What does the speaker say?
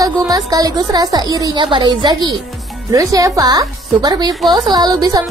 Kekaguman sekaligus rasa irinya pada Inzaghi. Menurut Sheva, Super Pippo selalu bisa.